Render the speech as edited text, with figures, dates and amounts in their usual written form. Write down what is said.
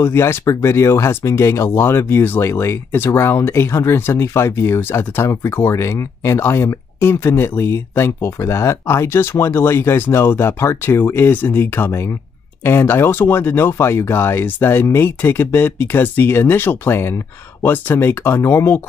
The iceberg video has been getting a lot of views lately. It's around 875 views at the time of recording, and I am infinitely thankful for that. I just wanted to let you guys know that part 2 is indeed coming. And I also wanted to notify you guys that it may take a bit because the initial plan was to make a normal